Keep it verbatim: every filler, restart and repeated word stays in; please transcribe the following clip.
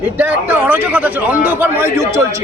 এটা একটা অরাজকতা, অন্ধকারময় যুগ চলছে।